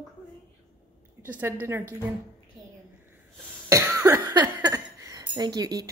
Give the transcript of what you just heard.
You just had dinner, Keegan. I think you eat.